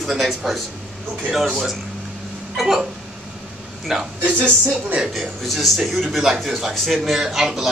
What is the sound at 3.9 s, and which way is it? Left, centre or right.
Speech, centre.